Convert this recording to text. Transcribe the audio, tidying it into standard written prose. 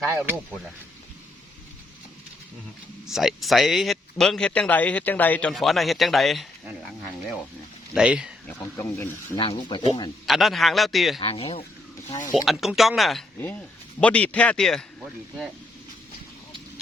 ถ่ายเอารูปพุ่นน่ะ ใส่เฮ็ดเบิ่งเฮ็ดจังใดเฮ็ดจังใดจอนฟอนน่ะเฮ็ดจังใด นั่นหลังห่างแล้วนะ ใด เดี๋ยวของจงกันย่างลุกไปตรงนั้น อันนั้นห่างแล้วตี ห่างแล้วใช่ โอ้อันกองจ้องน่ะ เอ๊ะ บ่ดีดแท้ตี บ่ดีแท้